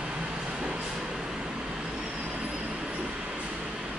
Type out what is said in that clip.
(no speech)